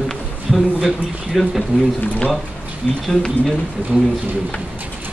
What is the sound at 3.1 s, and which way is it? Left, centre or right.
Speech, centre.